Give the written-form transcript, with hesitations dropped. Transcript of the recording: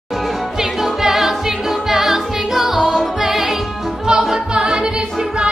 Jingle bells, jingle bells, jingle all the way. Oh, what fun it is to ride.